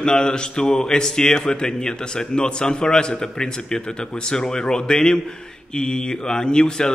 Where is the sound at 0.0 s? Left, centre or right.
Centre.